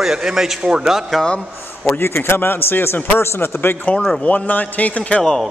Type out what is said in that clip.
At mhford.com, or you can come out and see us in person at the big corner of 119th and Kellogg.